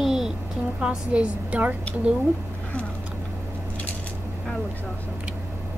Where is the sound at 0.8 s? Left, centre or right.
Centre.